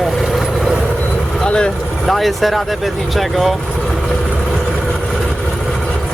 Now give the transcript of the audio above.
Ale daję sobie radę bez niczego.